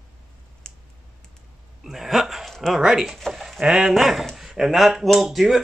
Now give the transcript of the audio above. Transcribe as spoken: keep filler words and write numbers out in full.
Yeah, alrighty. And there. And that will do it.